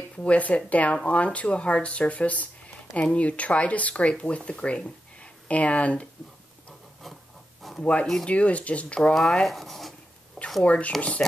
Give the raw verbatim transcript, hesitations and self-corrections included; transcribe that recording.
With it down onto a hard surface, and you try to scrape with the green. And what you do is just draw it towards yourself.